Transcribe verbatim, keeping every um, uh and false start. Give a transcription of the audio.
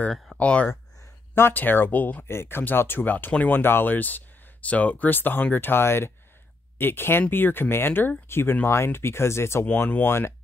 Are not terrible. It comes out to about twenty-one dollars. So Grist the Hunger Tide, it can be your commander, keep in mind, because it's a one one.